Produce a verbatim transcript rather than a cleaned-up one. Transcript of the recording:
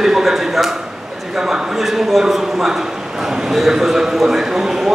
Ipo katika katika macho. Mwenyezi Mungu awaruzuku macho ya kuweza kuona. Ikiwa.